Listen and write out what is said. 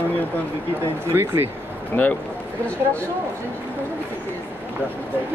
Quickly. No. Хорошо, женщине должно быть интересно.